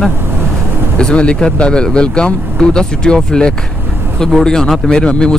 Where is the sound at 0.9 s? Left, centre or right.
Centre.